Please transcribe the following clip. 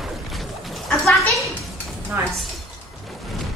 I grabbed him. Nice.